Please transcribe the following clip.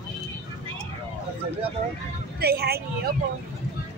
Tùy hai nhiều.